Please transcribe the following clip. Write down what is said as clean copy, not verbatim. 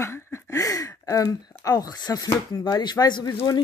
auch zerpflücken, weil ich weiß sowieso nicht.